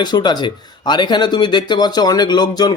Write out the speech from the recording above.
Shoot আছে। আর এখানে তুমি দেখতে পাচ্ছ অনেক লোকজন।